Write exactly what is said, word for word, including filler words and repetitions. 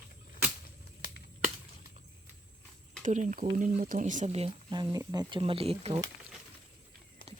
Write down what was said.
Ito rin, kunin mo tong isa, Bio. Na medyo maliit to.